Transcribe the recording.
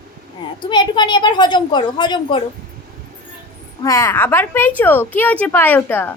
হ্যাঁ, তুমি একটুখানি এবার হজম করো, হজম করো। হ্যাঁ, আবার পেয়েছো? কি হয়েছে পায়ে ওটা?